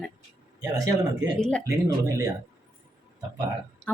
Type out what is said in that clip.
ஏன் ரஷ்யாவில் தானே இருக்கு? இல்ல. லெனின் நூலகம் இல்லையா? தப்பா?